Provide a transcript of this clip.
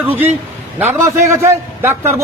রুগী নার্ভাস হয়ে গেছে, ডাক্তার।